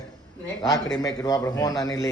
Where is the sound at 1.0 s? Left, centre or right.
Centre.